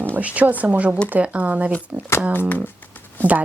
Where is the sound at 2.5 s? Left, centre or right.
Left.